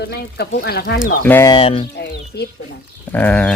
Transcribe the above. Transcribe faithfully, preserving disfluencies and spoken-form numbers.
ในกระปุกอันละพันบอก แมน เออสิบตัวนั้น เอ่อ